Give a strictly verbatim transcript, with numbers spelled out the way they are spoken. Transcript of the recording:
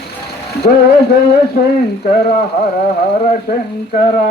Jaya Jaya Shankara Hara Hara Shankara.